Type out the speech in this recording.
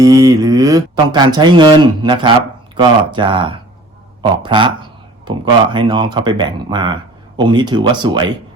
หรือต้องการใช้เงินนะครับ ก็จะ ออกพระ ผมก็ให้น้องเขาไปแบ่งมา องค์นี้ถือว่าสวย